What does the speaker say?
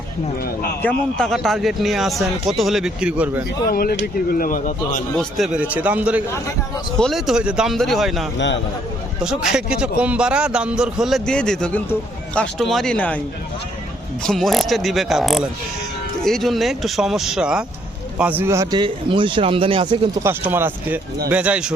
কেমন টাকা টার্গেট নিয়ে আসেন, কত হলে বিক্রি করবেন? কম হলে বিক্রি করলে আমার তত হয় না। বুঝতে পেরেছি, দাম দরে হলেই তো হয়েছে, দাম দরই হয় না। না না। দর্শক, কিছু কম বাড়া দাম দর হলে দিয়ে দিত, কিন্তু কাস্টমারই নাই, মহিষটা দিবে কাক বলেন? তো এই জন্যে একটু সমস্যা। পাঁচবিবি হাটে মহিষের আমদানি আছে, কিন্তু কাস্টমার আজকে বেজায়।